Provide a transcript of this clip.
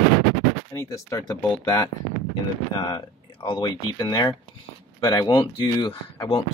I need to start to bolt that in the all the way deep in there, but I won't